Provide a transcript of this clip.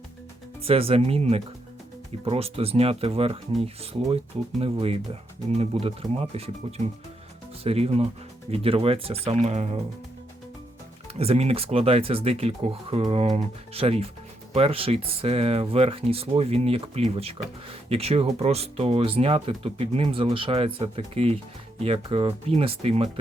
Це замінник, і просто зняти верхній слой тут не вийде. Він не буде триматись і потім все рівно відірветься. Саме замінник складається з декількох шарів. Перший — це верхній слой, він як плівочка. Якщо його просто зняти, то під ним залишається такий як пінистий матеріал.